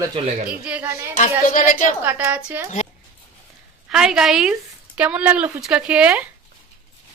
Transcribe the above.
চলে গেল। এই যে এখানে পেঁয়াজ কাটা আছে। হাই গাইস, কেমন লাগলো ফুচকা খেয়ে?